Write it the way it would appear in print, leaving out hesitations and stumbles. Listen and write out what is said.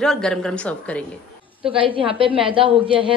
और गरम गरम सर्व करेंगे। तो गाइस यहाँ पे मैदा हो गया है।